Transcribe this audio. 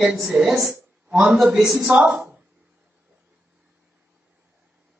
Tenses on the basis of.